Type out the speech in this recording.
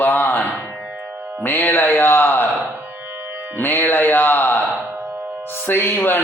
மேலையார் மேலையார். செய்வன.